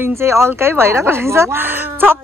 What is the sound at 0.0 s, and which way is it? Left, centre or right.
Speech, centre.